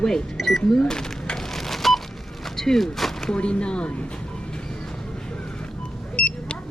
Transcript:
Wait to move. 2:49.